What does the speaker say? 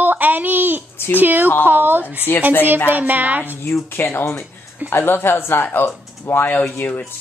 Any two calls and see if they match. You can only. I love how it's not Y-O-U. It's